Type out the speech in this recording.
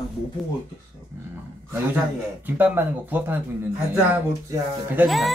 못 보고 있겠어. 나 요즘 가자, 얘. 김밥 마는 거 부업하고 있는데. 가자, 모찌야. 배달 좀.